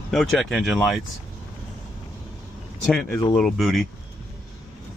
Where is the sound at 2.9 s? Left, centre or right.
Centre.